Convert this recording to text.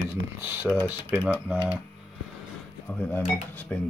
Spin up now. I think they only spin.